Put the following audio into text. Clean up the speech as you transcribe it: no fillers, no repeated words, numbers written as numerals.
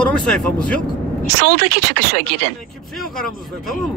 Ekonomi sayfamız yok. Soldaki çıkışa girin. Kimse yok aramızda, tamam mı?